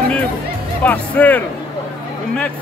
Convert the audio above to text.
Amigo, parceiro, como é que